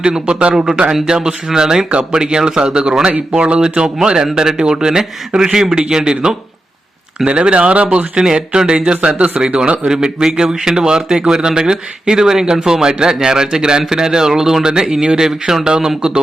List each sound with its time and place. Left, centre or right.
0.0 s a man's voice: centre
7.3 s a man's voice: right